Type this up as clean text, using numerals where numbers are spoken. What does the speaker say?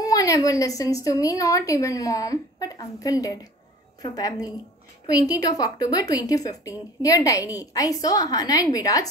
No one ever listens to me, not even mom. But uncle did. Probably. 20th of October 2015. Dear Diary, I saw Aahana and Viraj